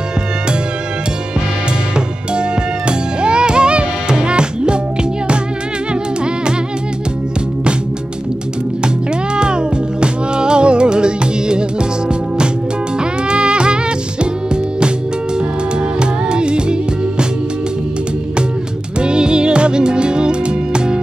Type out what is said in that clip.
When I look in your eyes, and all the years I see me loving you.